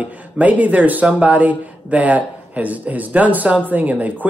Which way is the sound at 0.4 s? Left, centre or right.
Right.